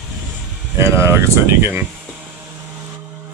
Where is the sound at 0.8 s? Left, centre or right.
Right.